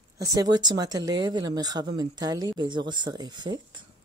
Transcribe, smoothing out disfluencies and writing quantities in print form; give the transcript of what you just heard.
הסבו את תשומת הלב אל המרחב המנטלי באזור הסרעפת.